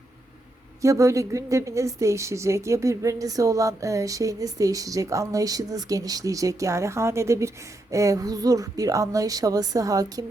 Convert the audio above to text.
Ya böyle gündeminiz değişecek ya birbirinize olan şeyiniz değişecek, anlayışınız genişleyecek. Yani hanede bir huzur, bir anlayış havası hakim.